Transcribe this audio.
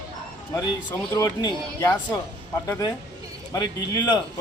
మరి సముద్ర ఒడ్డుని గ్యాస్ పడ్డది. మరి ఢిల్లీలో.